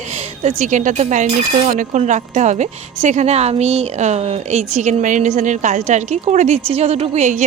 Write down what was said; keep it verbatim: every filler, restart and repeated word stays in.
তো চিকেনটা তো ম্যারিনেট করে অনেকক্ষণ রাখতে হবে, সেখানে আমি এই চিকেন ম্যারিনেশনের কাজটা আর কি করে দিচ্ছি যতটুকু এগিয়ে।